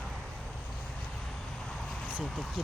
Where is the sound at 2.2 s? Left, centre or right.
Centre.